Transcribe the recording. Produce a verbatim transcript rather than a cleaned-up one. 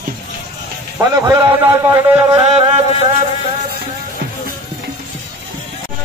मलिक खुदा दाद।